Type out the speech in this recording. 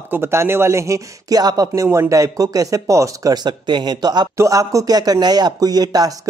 आपको बताने वाले हैं कि आप अपने वन ड्राइव को कैसे पॉज कर सकते हैं। तो आपको क्या करना है, आपको ये टास्क